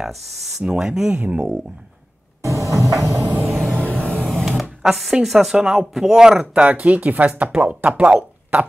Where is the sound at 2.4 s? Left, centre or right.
Right.